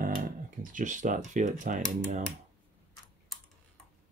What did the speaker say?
I can just start to feel it tightening now.